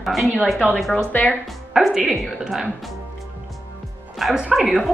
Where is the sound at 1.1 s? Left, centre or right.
Left.